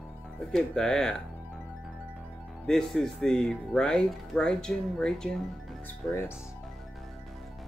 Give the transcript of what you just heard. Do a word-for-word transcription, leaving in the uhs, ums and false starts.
Look at that. This is the Raijin, Raijin Express.